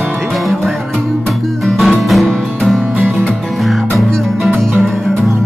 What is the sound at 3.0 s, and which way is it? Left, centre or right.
Music, right.